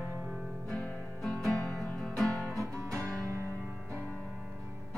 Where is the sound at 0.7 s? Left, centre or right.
Centre.